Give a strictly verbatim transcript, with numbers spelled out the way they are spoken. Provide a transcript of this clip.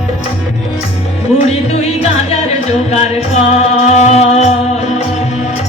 বুড়ি তুই গাঁজার জোগাড় কর।